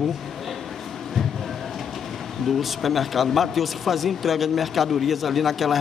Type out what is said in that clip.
Do supermercado Mateus, que fazia entrega de mercadorias ali naquela